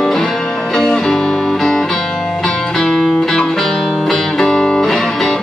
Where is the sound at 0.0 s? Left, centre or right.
Centre.